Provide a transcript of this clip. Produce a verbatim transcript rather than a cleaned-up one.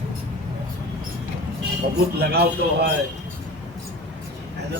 ભભૂત લગાવતો હોય. એને.